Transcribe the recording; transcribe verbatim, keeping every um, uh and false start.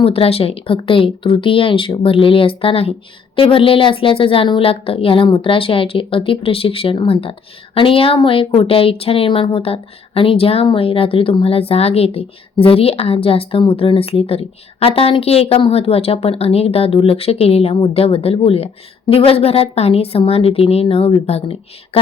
मूत्राशय फक्त एक तृतीयांश भरलेले असतानाही ते भरलेले असल्याचं जाणवू लागतं. याला मूत्राशयाचे अतिप्रशिक्षण म्हणतात आणि यामुळे खोट्या इच्छा निर्माण होतात आणि ज्यामुळे रात्री तुम्हाला जाग येते, जरी आज जास्त मूत्र नसले तरी. आता आणखी एका महत्त्वाच्या पण अनेकदा दुर्लक्ष केलेल्या मुद्द्याबद्दल बोलूया. दिवसभरात पाणी समान रीतीने न विभागणे.